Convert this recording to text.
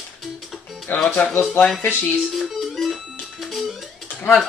Gotta watch out for those flying fishies. Come on.